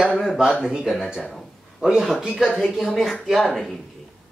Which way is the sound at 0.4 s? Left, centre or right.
Centre.